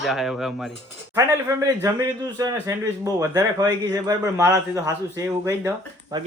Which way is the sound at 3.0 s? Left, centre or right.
Centre.